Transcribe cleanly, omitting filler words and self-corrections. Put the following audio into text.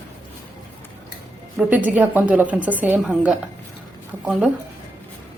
ರೊಟ್ಟಿ ಜಿಗಿ ಹಾಕ್ಕೊಂತೀವಲ್ಲ friends, same ಹಂಗೆ ಹಾಕ್ಕೊಂಡು.